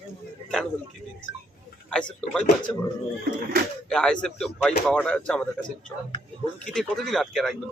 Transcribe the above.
কেন হুমকি দিচ্ছে? আইএসএফকে ভয় পাচ্ছে বলে? এই আইএসএফকে ভয় পাওয়াটা হচ্ছে আমাদের কাছে চরম। হুমকি দিয়ে কতদিন আটকে রাখবেন?